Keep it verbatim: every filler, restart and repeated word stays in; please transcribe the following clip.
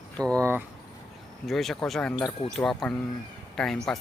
તો જોઈ શકો છો, અંદર કૂતરો પણ ટાઈમ પાસ.